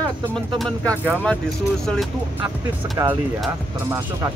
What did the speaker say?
Teman-teman Kagama di Sulsel itu aktif sekali ya, termasuk.